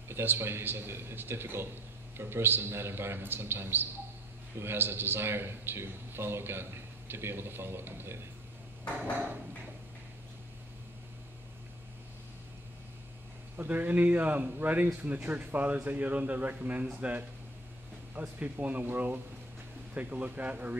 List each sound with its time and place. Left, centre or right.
0.1 s a man's voice: right
13.6 s speech: right